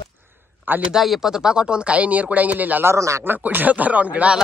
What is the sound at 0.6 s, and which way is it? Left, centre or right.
Speech, centre.